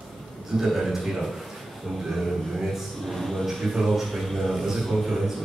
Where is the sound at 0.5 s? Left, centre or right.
Centre.